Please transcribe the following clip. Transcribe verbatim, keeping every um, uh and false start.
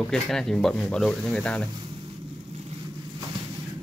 Ok, cái này thì bọn mình bỏ đồ để cho người ta này.